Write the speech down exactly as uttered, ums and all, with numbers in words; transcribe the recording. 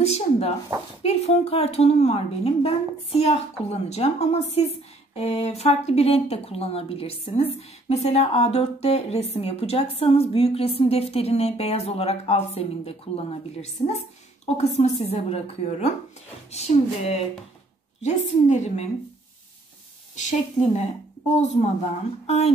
Dışında bir fon kartonum var benim. Ben siyah kullanacağım ama siz e, farklı bir renk de kullanabilirsiniz. Mesela A dörtte resim yapacaksanız büyük resim defterini beyaz olarak alt zeminde kullanabilirsiniz. O kısmı size bırakıyorum. Şimdi resimlerimin şeklini bozmadan aynı